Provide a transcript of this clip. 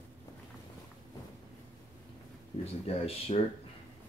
Here's the guy's shirt.